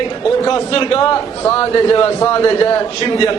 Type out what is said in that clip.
O kasırga sadece ve sadece şimdiye